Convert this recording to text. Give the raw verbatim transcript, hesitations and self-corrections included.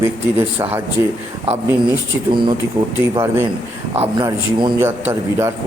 ব্যক্তিদের সাহায্যে আপনি নিশ্চিত উন্নতি করতেই পারবেন। আপনার জীবনযাত্রার বিরাট।